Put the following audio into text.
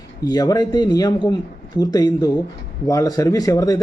ఎవరైతే నియామకం పూర్తయిందో వాళ్ళ సర్వీస్ ఎవరిదైతే.